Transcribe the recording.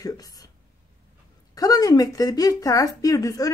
Kalan ilmekleri bir ters bir düz.